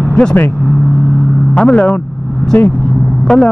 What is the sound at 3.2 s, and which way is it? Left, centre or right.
Speech, centre.